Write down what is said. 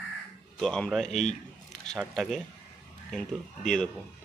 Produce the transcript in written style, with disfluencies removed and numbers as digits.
তো আমরা এই সারটাকে কিন্তু দিয়ে দেবো।